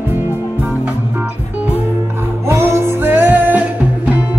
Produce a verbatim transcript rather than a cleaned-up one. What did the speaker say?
I won't slave.